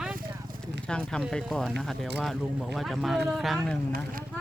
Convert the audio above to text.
ทีมช่างทำไปก่อนนะคะ เดี๋ยวว่าลุงบอกว่าจะมาอีกครั้งหนึ่งนะ